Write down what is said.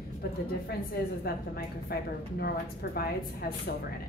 But the difference is that the microfiber Norwex provides has silver in it.